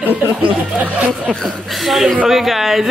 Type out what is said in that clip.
Okay, guys.